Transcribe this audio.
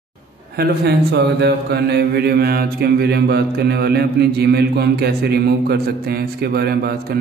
Hello friends, स्वागत है आपका नए वीडियो में। आज के हम वीडियो में बात करने वाले हैं अपनी जीमेल को हम कैसे रिमूव कर सकते हैं, इसके बारे में बात करने।